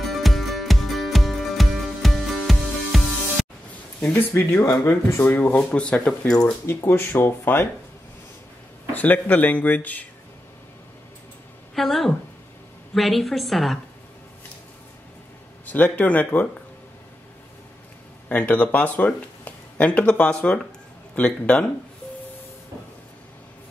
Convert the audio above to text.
In this video, I'm going to show you how to set up your Echo Show 5. Select the language. Hello. Ready for setup. Select your network. Enter the password. Enter the password. Click done.